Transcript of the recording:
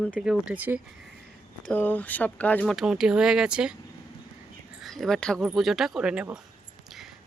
ঘুম থেকে উঠেছি, তো সব কাজ মোটামুটি হয়ে গেছে। এবার ঠাকুর পুজোটা করে নেব।